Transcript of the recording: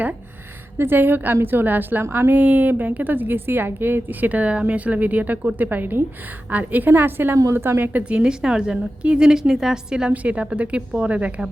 তো যাই হোক, আমি চলে আসলাম। আমি ব্যাংকে তো গেছি আগে, সেটা আমি আসলে ভিডিওটা করতে পারিনি। আর এখানে আসছিলাম মূলত আমি একটা জিনিস নেওয়ার জন্য। কী জিনিস নিতে আসছিলাম সেটা আপনাদেরকে পরে দেখাবো।